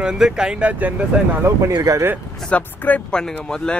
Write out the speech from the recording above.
வந்து கைண்டா ஜென்ரஸா என்ன அலோவ் பண்ணியிருக்காரு. சப்ஸ்கிரைப் பண்ணுங்க முதல்ல.